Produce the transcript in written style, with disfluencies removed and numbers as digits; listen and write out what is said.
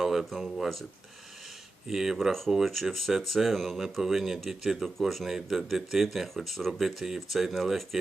На увазі. І враховуючи все це, ну, ми повинні дійти до кожної дитини, хоч зробити їй в цей нелегкий.